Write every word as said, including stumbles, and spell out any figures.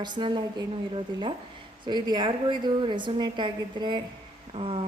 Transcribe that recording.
Personal ಆಗಿ ಏನೂ ಇರೋದಿಲ್ಲ. ಸೊ ಇದು ಯಾರಿಗೋ ಇದು ರೆಸೊನೇಟ್ ಆಗಿದ್ದರೆ.